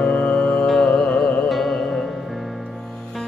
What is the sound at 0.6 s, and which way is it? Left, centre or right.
Music, centre.